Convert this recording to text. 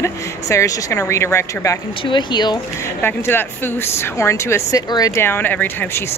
Sarah's just gonna redirect her back into a heel, back into that foos, or into a sit or a down every time she